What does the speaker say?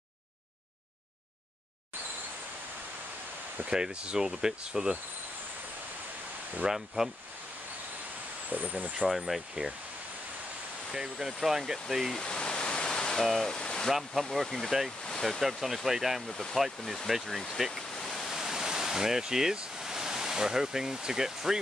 Okay, this is all the bits for the ram pump that we're going to try and make here. Okay, we're going to try and get the ram pump working today. So Doug's on his way down with the pipe and his measuring stick. And there she is. We're hoping to get free